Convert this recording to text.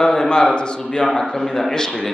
Maaragtay suubiyaan waxaa ka mid ah cishqiga.